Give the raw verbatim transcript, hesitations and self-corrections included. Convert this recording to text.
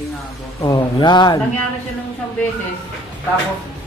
Oh, yan. Nangyari siya ng isang beses, tapos.